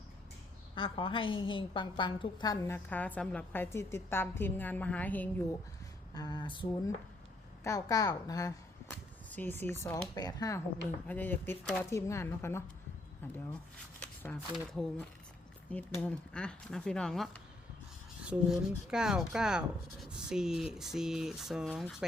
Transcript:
ขอให้เฮงๆ ปังๆ ทุกท่านนะคะสำหรับใครที่ติดตามทีมงานมหาเฮงอยู่ 099 นะคะ 442 8561ใครจะอยากติดต่อทีมงานเนาะค่ะเนาะเดี๋ยวฝากเบอร์โทรมานิดนึงอ่ะนะพี่น้องเนาะ 099442